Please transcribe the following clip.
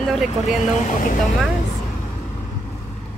Recorriendo un poquito más.